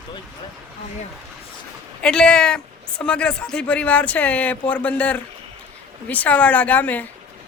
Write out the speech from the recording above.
હા, એમ. એટલે સમગ્ર સાથી પરિવાર છે એ પોરબંદર વિસાવાડા ગામે.